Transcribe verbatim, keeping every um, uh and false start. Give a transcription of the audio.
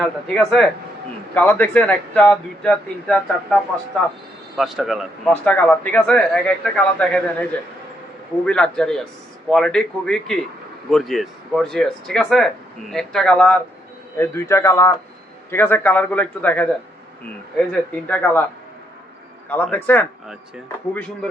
ঠিক আছে? হুম। কালার দেখছেন, একটা, দুইটা, তিনটা, চারটা, পাঁচটা। পাঁচটা কালার। পাঁচটা কালার, ঠিক আছে? এক একটা কালার দেখে দেন। এই যে খুবই লাক্সারিয়াস কোয়ালিটি, খুবই কি গর্জিয়াস। গর্জিয়াস, ঠিক আছে? হুম। একটা কালার, এই দুইটা কালার, ঠিক আছে? কালার গুলো একটু দেখা দেন। হুম। এই যে তিনটা কালার, কালার দেখছেন? আচ্ছা। খুবই সুন্দর।